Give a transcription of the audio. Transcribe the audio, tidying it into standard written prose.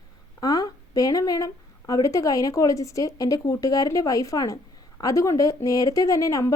ആ, വേണം വേണം. അവിടുത്തെ ഗൈനക്കോളജിസ്റ്റ് എൻ്റെ കൂട്ടുകാരൻ്റെ വൈഫാണ്. അതുകൊണ്ട് നേരത്തെ തന്നെ നമ്പർ.